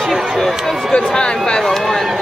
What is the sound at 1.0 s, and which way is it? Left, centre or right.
Speech, left.